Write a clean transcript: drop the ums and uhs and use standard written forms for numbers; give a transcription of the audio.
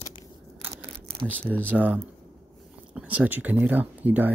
This is Masashi Kaneda. He died